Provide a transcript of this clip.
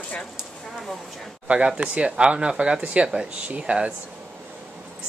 If I got this yet, I don't know if I got this yet, but she has.